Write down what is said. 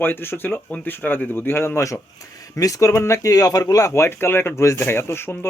3500 ছিল, 2900 টাকা দিয়ে দিব, 2900। মিস করবেন না কি এই অফারগুলো। হোয়াইট কালার একটা ড্রেস দেখাই, এত সুন্দর।